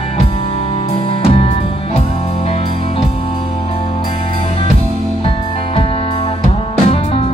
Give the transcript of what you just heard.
(no speech)